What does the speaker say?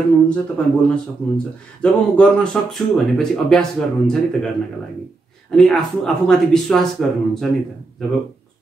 गर्नुहुन्छ, तपाईँ बोल्न सक्नुहुन्छ। जब म गर्न सक्छु भनेपछि अभ्यास गर्नुहुन्छ नि त गर्नका लागि, अनि आफूमाथि विश्वास गर्नुहुन्छ नि त। जब।